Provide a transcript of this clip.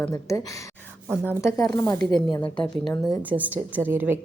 വന്നിട്ട്. ഒന്നാമത്തെ കാരണം മടി തന്നെയാണ് കേട്ടോ. പിന്നെ ഒന്ന് ജസ്റ്റ് ചെറിയൊരു.